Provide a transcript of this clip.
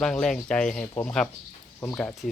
ลังแรงใจให้ผมครับ ผมกะสิ